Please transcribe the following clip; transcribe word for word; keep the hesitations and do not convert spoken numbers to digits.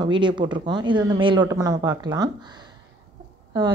Video போட்டிருக்கோம். இது வந்து மேலோட்டமாக நம்ம பார்க்கலாம்.